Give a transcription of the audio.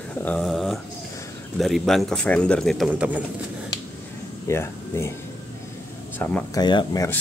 Dari ban ke fender nih teman-teman ya, nih sama kayak